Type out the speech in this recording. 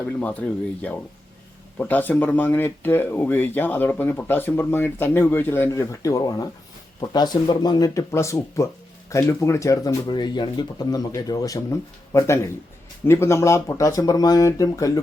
അളവിൽ മാത്രമേ ഉപയോഗിക്കാവുള്ളൂ. Potassium permanganate ഉപയോഗിക്കാം. അതോടൊപ്പം തന്നെ പൊട്ടാസ്യം പെർമാംഗനേറ്റ് തന്നെ ഉപയോഗിച്ചാൽ അതിൻ്റെ ഒരു എഫക്റ്റ് കുറവാണ്. Potassium permanganate plus ഉപ്പ്, കല്ലുപ്പും കൂടെ ചേർത്ത് നമ്മൾ ഉപയോഗിക്കുകയാണെങ്കിൽ പെട്ടെന്ന് നമുക്ക് രോഗശമനം വരുത്താൻ കഴിയും. ഇനിയിപ്പോൾ നമ്മൾ ആ പൊട്ടാസ്യം പെർമാംഗനേറ്റും